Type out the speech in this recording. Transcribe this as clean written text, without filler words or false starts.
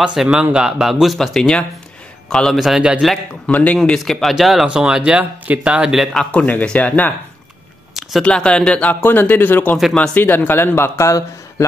Emang nggak bagus pastinya. Kalau misalnya dia jelek, mending di skip aja, langsung aja kita delete akun ya guys ya. Nah, setelah kalian delete akun, nanti disuruh konfirmasi dan kalian bakal